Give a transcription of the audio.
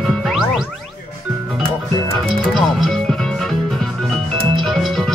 Oh, fucking hell. Come on.